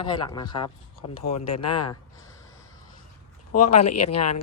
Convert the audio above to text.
ถอยหลังนะครับ control เดินหน้า พวกรายละเอียดงาน